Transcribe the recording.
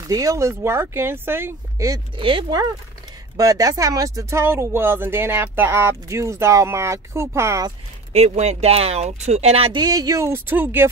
Deal is working. See, it worked. But that's how much the total was. And then after I used all my coupons, it went down to, and I did use 2 gift